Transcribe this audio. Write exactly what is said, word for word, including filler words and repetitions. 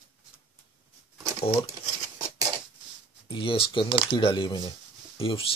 और ये इसके अंदर की डाली है मैंने। ये।